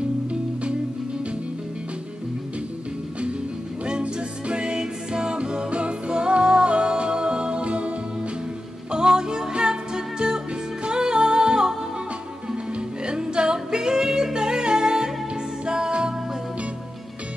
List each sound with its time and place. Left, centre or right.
4.0 s music: right
8.9 s music: right
13.0 s singing: right
15.6 s music: right